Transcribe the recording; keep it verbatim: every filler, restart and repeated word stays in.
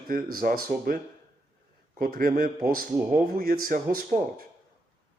Засоби, котрими послуговується Господь.